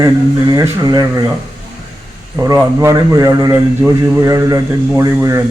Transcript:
National లీడర్గా. ఎవరో అద్వానీ పోయాడు, లేకపోతే జోషి పోయాడు, లేకపోతే మోడీ పోయాడు.